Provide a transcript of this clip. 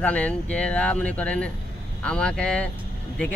জানেন যে এরা মনে করেন আমাকে দেখে।